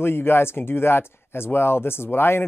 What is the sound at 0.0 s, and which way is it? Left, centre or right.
Speech, left.